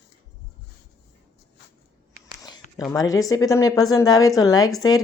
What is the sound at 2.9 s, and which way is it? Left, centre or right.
A woman's voice, centre.